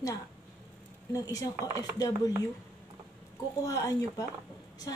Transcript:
Na ng isang OFW, kukuhaan nyo pa? Sa